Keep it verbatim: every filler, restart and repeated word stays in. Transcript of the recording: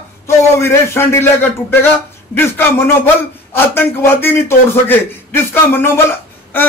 तो वो वीरेश शांडिल्य का टूटेगा, जिसका मनोबल आतंकवादी नहीं तोड़ सके, जिसका मनोबल।